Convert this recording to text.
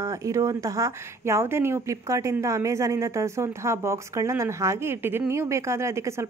ಇರುವಂತಹ ಯಾವುದೇ ನೀವು ಫ್ಲಿಪ್ಕಾರ್ಟಿಂದ, ಅಮೆಝಾನಿಂದ ತರಿಸುವಂತಹ ಬಾಕ್ಸ್ಗಳನ್ನ ನಾನು ಹಾಗೆ ಇಟ್ಟಿದ್ದೀನಿ. ನೀವು ಬೇಕಾದರೆ ಅದಕ್ಕೆ ಸ್ವಲ್ಪ